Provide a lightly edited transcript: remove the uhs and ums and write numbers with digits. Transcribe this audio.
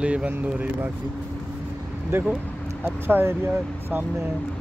बंद हो रही। बाकी देखो अच्छा एरिया सामने है।